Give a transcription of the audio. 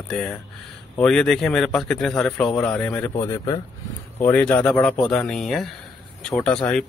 हैं। और ये देखिए मेरे पास कितने सारे फ्लावर आ रहे हैं मेरे पौधे पर। और ये ज़्यादा बड़ा पौधा नहीं है, छोटा सा ही।